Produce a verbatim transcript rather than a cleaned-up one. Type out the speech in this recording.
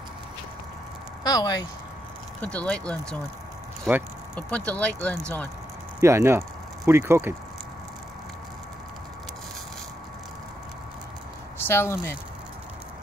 Oh, I put the light lens on. What? I put the light lens on. Yeah, I know. What are you cooking? Salmon.